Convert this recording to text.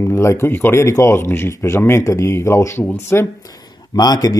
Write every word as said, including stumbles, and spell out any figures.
I Corrieri Cosmici, specialmente di Klaus Schulze, ma anche di